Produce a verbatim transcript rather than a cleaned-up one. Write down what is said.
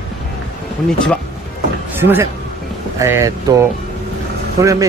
こんにちは。すいません。えー、っと、これがメ